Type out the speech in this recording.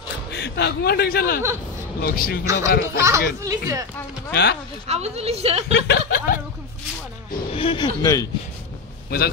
थाखुमादों साला लक्ष्मीफोरनाव गारहरखासिगोन। हा? आब' जुलिसो। नै। मोजां।